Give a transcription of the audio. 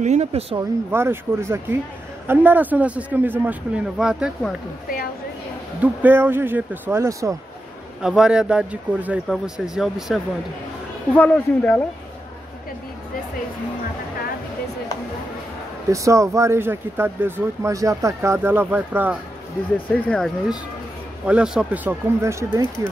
Pessoal, em várias cores aqui. A numeração dessas camisas masculinas vai até quanto? Do P ao GG. Do P ao GG, pessoal. Olha só a variedade de cores aí para vocês ir observando. O valorzinho dela? Fica de 16 no atacado e 18 no varejo. Pessoal, o varejo aqui tá de 18, mas de atacado ela vai para R$ 16, não é isso? Olha só, pessoal, como veste bem aqui, ó.